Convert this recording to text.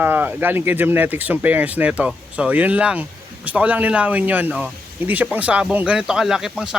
Galing kay Gymnetics yung parents nito. So, yun lang. Gusto ko lang linawin yun. Oh. Hindi siya pang sabong. Ganito kalaki pang